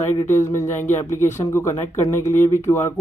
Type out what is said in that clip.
सारी डिटेल्स मिल जाएंगी। एप्लीकेशन को कनेक्ट करने के लिए भी QR